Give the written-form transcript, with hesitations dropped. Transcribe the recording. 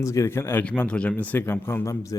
Gereken Ercüment Hocam Instagram kanalından bize